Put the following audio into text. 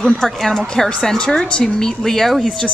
Baldwin Park Animal Care Center to meet Leo. He's just